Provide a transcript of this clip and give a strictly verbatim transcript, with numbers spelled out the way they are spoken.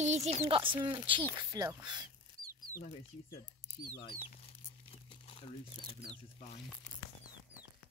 He's even got some cheek fluff. Lois, you said she's like a rooster, everyone else is fine.